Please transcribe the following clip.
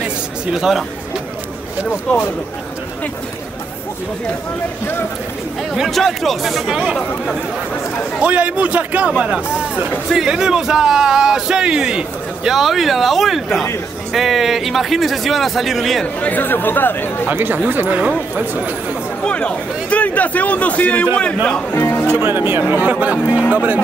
Si lo sabrá. Tenemos todo lo. Muchachos, hoy hay muchas cámaras. Sí. Tenemos a Shady y a Babila en la vuelta. Imagínense si van a salir bien. Aquellas luces, no, falso. Bueno, 30 segundos ida y vuelta. ¿No? Yo me la mierda. No prende.